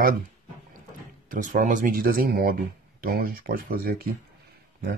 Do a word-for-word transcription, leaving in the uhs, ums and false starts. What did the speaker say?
Transforma as medidas em módulo. Então a gente pode fazer aqui, né?